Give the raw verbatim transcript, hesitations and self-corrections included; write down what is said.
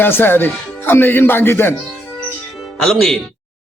আছে আরে আপনি এখান ভাঙ্গি দেন। আলমগীর।